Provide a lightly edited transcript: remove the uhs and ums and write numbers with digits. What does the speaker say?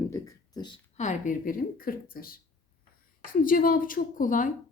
De 40'tır. Her bir birim 40'tır. Şimdi cevabı çok kolay.